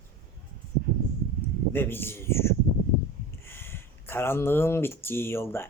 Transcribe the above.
Ve bizi düşün. Karanlığın bittiği yolda.